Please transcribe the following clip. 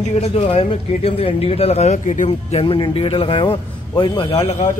Indicator जो लगाए हैं, KTM के इंडिकेटर लगाए हुए, KTM genuine indicator लगाए हुए और इसमें 1000 लगा।